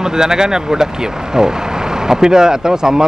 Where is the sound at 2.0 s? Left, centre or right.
Centre.